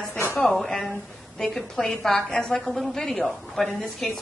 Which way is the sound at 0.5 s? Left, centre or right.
Centre.